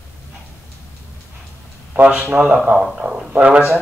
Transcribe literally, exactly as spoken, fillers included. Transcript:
Personal અકાઉન્ટનો rule, બરાબર છે.